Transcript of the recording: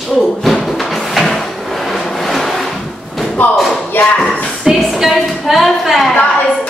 Oh. Oh, yes. This goes perfect. That is